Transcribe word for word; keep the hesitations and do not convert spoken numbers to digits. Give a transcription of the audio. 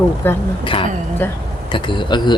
ถูกกันเนาะ ครับ จ้ะ ก็คือก็คือ